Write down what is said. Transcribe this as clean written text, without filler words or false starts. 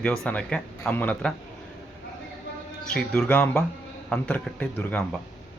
ದೇವಸ್ಥಾನಕ್ಕೆ ಅಮ್ಮನ ಹತ್ರ. ಶ್ರೀ ದುರ್ಗಾಂಬ, ಅಂತರಕಟ್ಟೆ ದುರ್ಗಾಂಬ.